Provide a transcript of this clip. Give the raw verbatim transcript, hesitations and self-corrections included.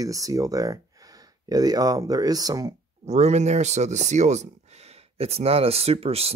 The seal there. Yeah, the um, there is some room in there, so the seal is, it's not a super